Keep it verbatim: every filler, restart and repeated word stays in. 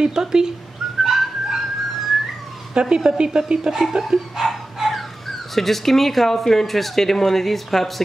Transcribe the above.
Puppy. Puppy, puppy, puppy, puppy, puppy. So just give me a call if you're interested in one of these pups.